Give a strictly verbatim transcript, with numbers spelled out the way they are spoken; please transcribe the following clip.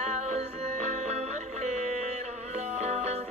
Hours in my head, I'm lost.